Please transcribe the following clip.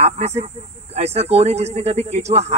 आप में से ऐसा कौन है जिसने कभी केचुआ?